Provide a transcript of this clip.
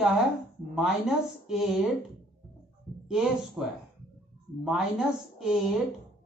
क्या है? -8 a square minus 8।